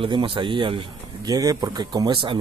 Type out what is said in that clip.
Le dimos allí al llegue porque como es.